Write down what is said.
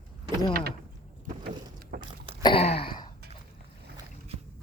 Yeah.